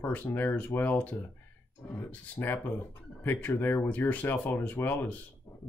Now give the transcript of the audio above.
Person there as well to snap a picture there with your cell phone as well as.